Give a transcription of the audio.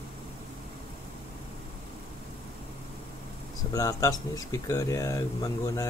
Sebelah atas ni speaker dia menggunakan.